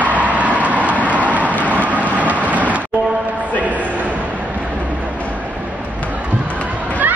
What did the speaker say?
4-6.